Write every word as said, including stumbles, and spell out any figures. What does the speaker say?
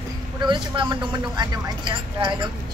Udah-udah cuma mendung-mendung adem aja, nggak ada hujan.